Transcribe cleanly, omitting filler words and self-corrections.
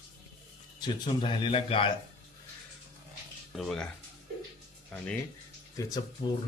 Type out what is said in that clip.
चेचून राहिलेला गाळ हे बघा आणि त्याचं पूर्ण.